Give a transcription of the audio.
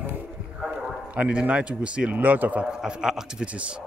And in the night, you will see a lot of activities.